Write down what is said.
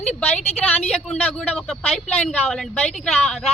బయటికి రానియకుండా కూడా ఒక పైప్ లైన్ కావాలండి. బయటికి.